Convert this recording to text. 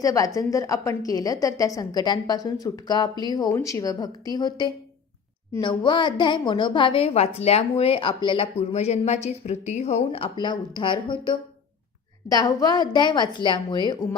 वाचन जर आपण केलं तर त्या संकटांपासून सुटका आपली होऊन शिवभक्ती होते. नववा अध्याय मनोभावे वाचल्यामुळे आपल्याला पूर्वजन्माची स्मृती होऊन आपला उद्धार होतो. 10वा अध्याय वाचल्यामुळे उमा.